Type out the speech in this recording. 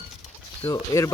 তো এর।